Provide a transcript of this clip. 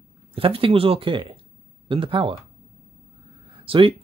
If everything was okay, then the power. So